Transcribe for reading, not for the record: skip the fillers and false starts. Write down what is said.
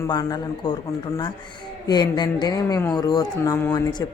బాగుండాలని కోరుకుంటున్నా. ఏంటంటే మేము ఊరు పోతున్నాము అని.